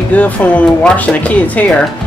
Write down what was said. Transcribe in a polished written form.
Good for when we're washing the kids' hair.